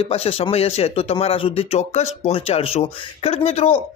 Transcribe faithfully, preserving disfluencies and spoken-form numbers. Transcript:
પાસે સમય હશે તો તમારા સુધી ચોક્કસ પહોંચાડશું. ખેડૂત મિત્રો.